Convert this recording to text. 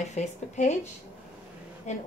Facebook page. In